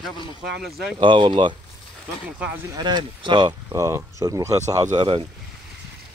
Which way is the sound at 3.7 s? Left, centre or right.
Right.